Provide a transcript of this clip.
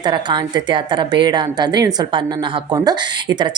ಥರ ಕಾಣ್ತೈತೆ, ಆ ಥರ ಬೇಡ ಅಂತಂದರೆ ಇನ್ನು ಸ್ವಲ್ಪ ಅನ್ನನ ಹಾಕ್ಕೊಂಡು ಈ ಥರ.